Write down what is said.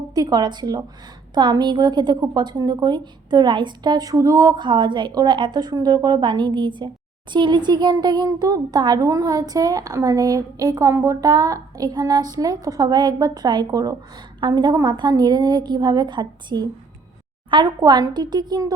ভর্তি করা ছিল। তো আমি এগুলো খেতে খুব পছন্দ করি। তো রাইসটা শুধুও খাওয়া যায়, ওরা এত সুন্দর করে বানিয়ে দিয়েছে। চিলি চিকেনটা কিন্তু দারুণ হয়েছে, মানে এই কম্বোটা এখানে আসলে তো সবাই একবার ট্রাই করো। আমি দেখো মাথা নেড়ে নেড়ে কীভাবে খাচ্ছি। আর কোয়ান্টিটি কিন্তু।